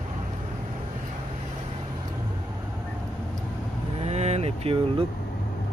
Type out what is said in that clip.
And if you look